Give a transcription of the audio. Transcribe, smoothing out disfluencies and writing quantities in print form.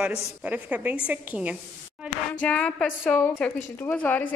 Horas para ficar bem sequinha. Olha, já passou cerca de 2 horas.